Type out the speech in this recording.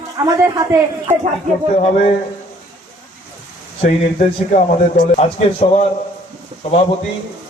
আমাদের হাতে ঝাঁপিয়ে করতে হবে সেই নির্দেশিকা আমাদের দলে। আজকের সভার সভাপতি।